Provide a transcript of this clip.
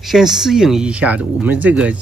先适应一下我们这个。